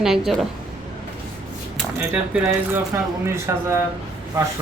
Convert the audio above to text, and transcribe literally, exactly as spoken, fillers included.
এক জোড়া। এটার প্রাইস আপনার উনিশ হাজার পাঁচশো।